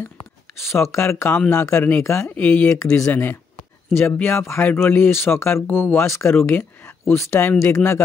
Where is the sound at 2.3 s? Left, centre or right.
Left.